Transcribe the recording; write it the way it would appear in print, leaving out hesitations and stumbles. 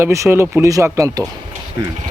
বিষয় হলো পুলিশও আক্রান্ত।